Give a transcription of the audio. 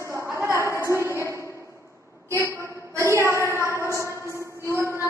તો આગળ આપણે જોઈએ કે પર્યાવરણમાં કોષમાંથી CO2 ના.